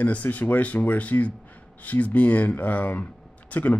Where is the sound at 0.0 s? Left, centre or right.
Left.